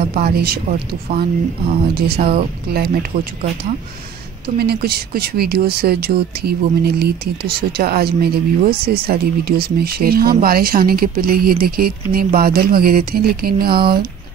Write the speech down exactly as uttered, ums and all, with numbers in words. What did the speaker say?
बारिश और तूफ़ान जैसा क्लाइमेट हो चुका था। तो मैंने कुछ कुछ वीडियोस जो थी वो मैंने ली थी, तो सोचा आज मेरे व्यूअर्स से सारी वीडियोस मैं शेयर। यहाँ बारिश आने के पहले ये देखिए इतने बादल वगैरह थे, लेकिन।